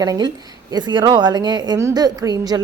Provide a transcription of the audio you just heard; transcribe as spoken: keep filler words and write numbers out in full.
ആണെങ്കിൽ സീറോ അല്ലെങ്കിൽ എന്ത് ക്രീം ജെൽ.